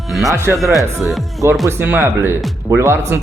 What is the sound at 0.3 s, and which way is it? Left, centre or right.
Speech, right.